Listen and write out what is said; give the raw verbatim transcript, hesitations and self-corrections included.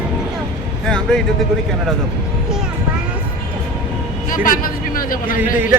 হ্যাঁ, আমরা এটাতে করে কানাডা যাবো। না, বাংলাদেশ বিমানে যাবো না। এটা এটা।